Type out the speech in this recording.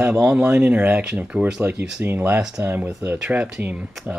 Have online interaction, of course, like you've seen last time with Trap Team.